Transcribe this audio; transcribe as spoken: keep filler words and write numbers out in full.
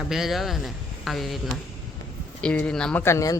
ભેજ આવે ને આવી રીતના, એવી રીતના મકાનની અંદર.